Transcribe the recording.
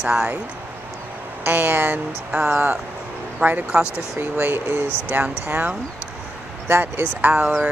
Side, and right across the freeway is downtown. That is our